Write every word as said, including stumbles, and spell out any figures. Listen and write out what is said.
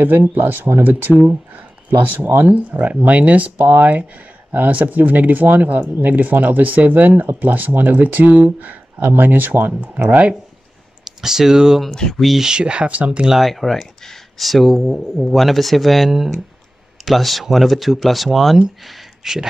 Plus one over two plus one, all right, minus pi, uh, substitute with negative one, uh, negative one over seven, uh, plus one over two, uh, minus one. All right, so we should have something like, all right, so one over seven plus one over two plus one should